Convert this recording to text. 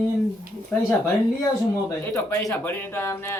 પૈસા ભરીને લઈ આવશું મોબાઈલ. એ તો પૈસા ભરીને તો અમને.